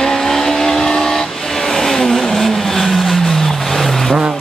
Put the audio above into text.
(no speech)